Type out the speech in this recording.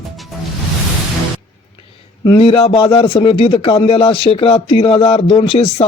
नीरा बाजार समितीत कांद्याला शेकडा 3200.